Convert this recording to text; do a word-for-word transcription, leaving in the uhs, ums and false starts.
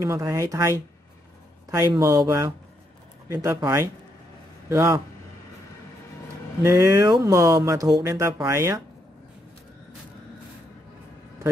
Nhưng mà thầy hãy thay thay m vào delta phẩy, được không? Nếu m mà thuộc delta phẩy á.